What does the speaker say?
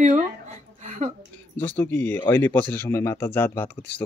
हो। जस्तो कि अहिले पछिल्लो समयमा त जातभातको त्यस्तो।